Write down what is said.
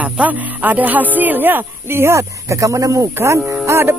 Ternyata ada hasilnya. Lihat, kakak menemukan ada.